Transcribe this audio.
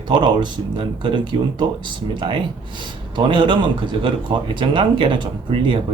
돌아올 수 있는 그런 기운도 있습니다. 돈의 흐름은 그저 그렇고 애정관계는 좀 불리해.